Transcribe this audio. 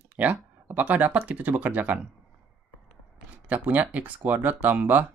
Ya, apakah dapat kita coba kerjakan? Kita punya x kuadrat tambah